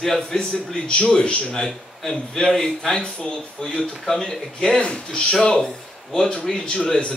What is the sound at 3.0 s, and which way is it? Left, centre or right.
Speech, left.